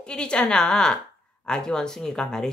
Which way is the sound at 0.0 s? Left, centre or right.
Centre.